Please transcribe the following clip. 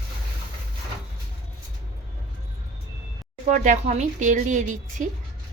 এরপর দেখো আমি তেল দিয়ে দিচ্ছি।